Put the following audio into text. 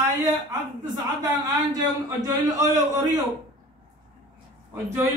Aye, hadda sacadan aan joogno, ojoylo oyow oriyow ojoylo.